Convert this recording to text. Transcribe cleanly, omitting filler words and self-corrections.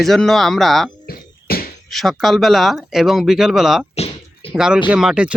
এজন্য আমরা সকালবেলা এবং বিকেলবেলা গারলকে মাঠে।